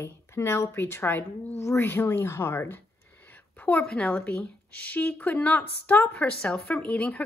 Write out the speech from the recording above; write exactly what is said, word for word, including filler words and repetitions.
Penelope tried really hard. Poor Penelope, she could not stop herself from eating her